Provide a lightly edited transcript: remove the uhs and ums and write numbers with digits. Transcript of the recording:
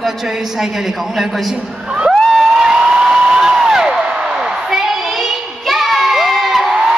個最細嘅嚟講兩句先。 Say yes！